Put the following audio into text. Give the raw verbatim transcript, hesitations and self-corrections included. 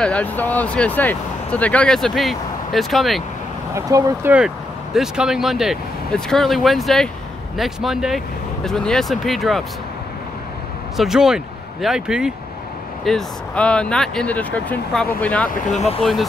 That's just all I was gonna say. So the Gug S M P is coming October third, this coming Monday. It's currently Wednesday. Next Monday is when the S M P drops. So join. The I P is uh, not in the description, probably not, because I'm uploading this.